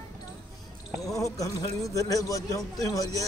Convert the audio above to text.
ଓ, କାମାଡ଼ି ଦେଲେ ବଜନ୍ତ ମରିଯାଏ।